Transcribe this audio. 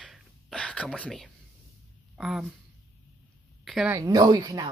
Come with me. Can I? No, you cannot.